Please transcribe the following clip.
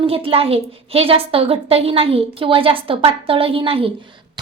घेतलं आहे. हे जास्त घट्टही नाही किंवा जास्त पातळही नाही.